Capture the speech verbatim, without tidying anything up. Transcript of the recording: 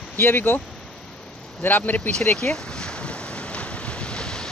ये भी गो, ज़रा आप मेरे पीछे देखिए।